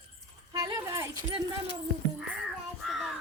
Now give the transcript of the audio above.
Hello guys, ഇതെന്താന്ന് പറഞ്ഞത്?